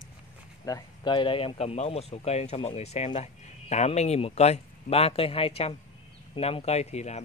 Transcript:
Đây, cây đây em cầm mẫu một số cây cho mọi người xem đây. 80.000 một cây, 3 cây 200, 5 cây thì là.